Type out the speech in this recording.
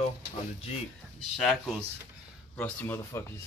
On the Jeep. Shackles, rusty motherfuckers.